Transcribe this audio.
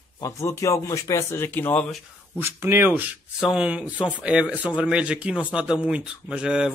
Pronto, vou aqui algumas peças aqui novas. Os pneus são vermelhos aqui, não se nota muito, mas